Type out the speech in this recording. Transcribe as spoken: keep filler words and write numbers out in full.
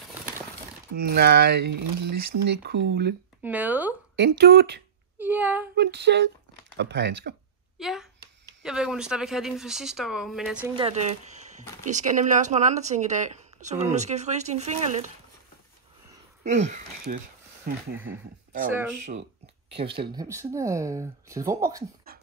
Nej, en lille snekugle. Med? En dut. Ja. Hvor sød. Og et par handsker. Ja. Jeg ved ikke, om du stadigvæk havde din fra sidste år, men jeg tænkte, at øh, vi skal nemlig også nogle andre ting i dag. Så kan du måske fryse dine fingre lidt. Mm, shit. Så. Så. Sød. Kan vi stille den hen ved siden af telefonboksen?